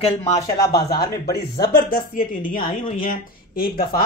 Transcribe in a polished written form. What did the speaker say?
कल माशाल्लाह बाजार में बड़ी जबरदस्त ये टिंडियां आई हुई हैं। एक दफा।